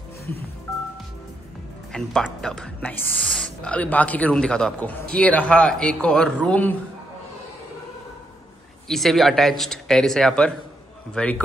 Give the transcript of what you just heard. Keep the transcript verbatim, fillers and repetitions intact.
And bathtub, nice. अभी बाकी के रूम दिखाता हूँ आपको। ये रहा एक और रूम, इसे भी अटैच्ड टेरेस है यहाँ पर, वेरी गुड।